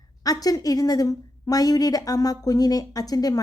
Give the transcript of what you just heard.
അച്ഛൻ ഇരുന്നതും മയൂരിയുടെ അമ്മ കുഞ്ഞിനെ അച്ഛന്റെ